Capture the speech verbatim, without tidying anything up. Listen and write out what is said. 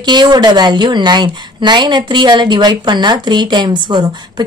கேவோட value nine. நைனை த்ரீயால divide பண்ணா three times வரும். இப்போ.